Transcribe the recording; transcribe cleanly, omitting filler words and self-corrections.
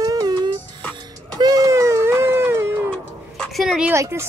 Cassandra, do you like this?